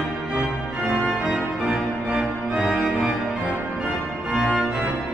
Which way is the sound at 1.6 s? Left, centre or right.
Centre.